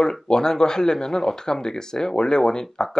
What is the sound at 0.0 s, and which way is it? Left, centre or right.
Speech, centre.